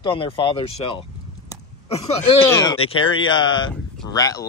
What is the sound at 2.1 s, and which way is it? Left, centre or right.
Speech, centre.